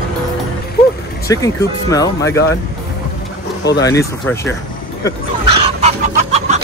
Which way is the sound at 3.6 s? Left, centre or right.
Centre.